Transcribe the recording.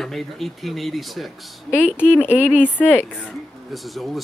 Made in 1886. 1886. Yeah. This is the oldest.